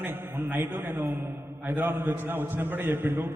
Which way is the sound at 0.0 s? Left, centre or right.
Right.